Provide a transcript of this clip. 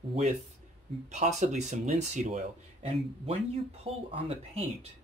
with possibly some linseed oil. And when you pull on the paint,